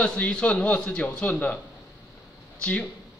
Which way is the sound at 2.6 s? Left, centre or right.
Centre.